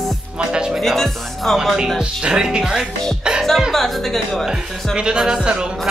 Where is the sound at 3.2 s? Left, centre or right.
Centre.